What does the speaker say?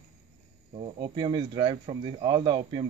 So opium is derived from all the opium.